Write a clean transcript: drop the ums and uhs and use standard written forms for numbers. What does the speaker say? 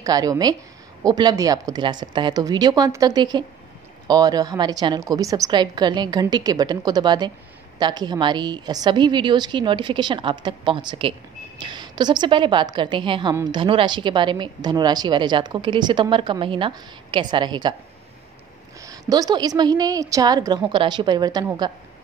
कार्यों में उपलब्धि आपको दिला सकता है। तो वीडियो को अंत तक देखें और हमारे चैनल को भी सब्सक्राइब कर लें, घंटी के बटन को दबा दें ताकि हमारी सभी वीडियोज़ की नोटिफिकेशन आप तक पहुंच सके। तो सबसे पहले बात करते हैं हम धनु राशि के बारे में। धनु राशि वाले जातकों के लिए सितंबर का महीना कैसा रहेगा? दोस्तों, इस महीने 4 ग्रहों का राशि परिवर्तन होगा।